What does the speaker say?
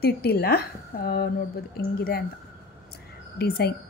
ಕಿತ್ತಿಟ್ಟಿಲ್ಲ. ನೋಡ್ಬೋದು ಹೆಂಗಿದೆ ಅಂತ ಡಿಸೈನ್.